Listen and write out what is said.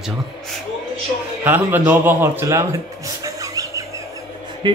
Hamma navbahorchilarmi?